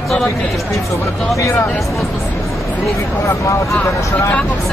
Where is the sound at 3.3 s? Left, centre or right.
Left.